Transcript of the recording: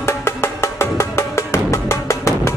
(no speech)